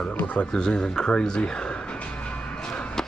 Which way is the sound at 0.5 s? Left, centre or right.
Left.